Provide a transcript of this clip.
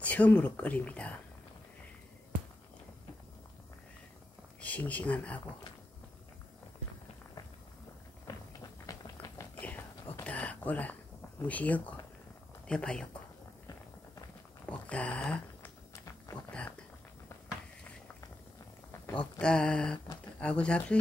처음으로 끓입니다. 싱싱한 아구 볶다 꼬라 무시 엮고 대파 엮고 볶다 볶다 볶다 볶다 아구 잡수.